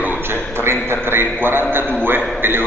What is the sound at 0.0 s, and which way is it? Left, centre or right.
A man's voice, right.